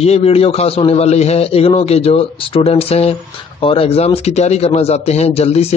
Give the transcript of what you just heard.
ये वीडियो खास होने वाली है इग्नू के जो स्टूडेंट्स हैं और एग्ज़ाम्स की तैयारी करना चाहते हैं, जल्दी से।